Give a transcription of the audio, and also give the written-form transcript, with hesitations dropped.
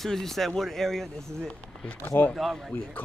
As soon as you said what area, this is it. That's my dog right there.